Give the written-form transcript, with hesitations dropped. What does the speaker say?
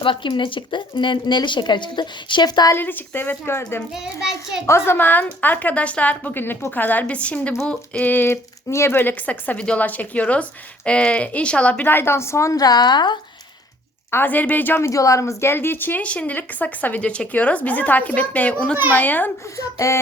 Bakayım ne çıktı? Neli şeker çıktı? Şeftalili çıktı. Evet, gördüm. Ben O zaman arkadaşlar bugünlük bu kadar. Biz şimdi bu niye böyle kısa kısa videolar çekiyoruz? İnşallah bir aydan sonra Azerbaycan videolarımız geldiği için şimdilik kısa kısa video çekiyoruz. Bizi takip etmeyi unutmayın.